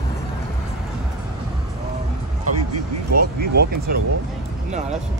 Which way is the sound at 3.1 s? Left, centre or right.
Right.